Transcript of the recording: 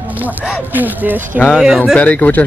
Vamos lá. Meu Deus, que medo. Ah, não, pera aí que eu vou te